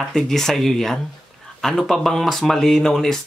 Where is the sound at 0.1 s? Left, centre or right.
Centre.